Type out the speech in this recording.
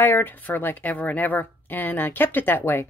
For like ever and ever, and I kept it that way.